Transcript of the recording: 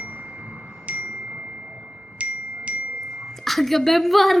Aga ben var.